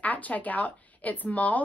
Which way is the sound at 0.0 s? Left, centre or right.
Left.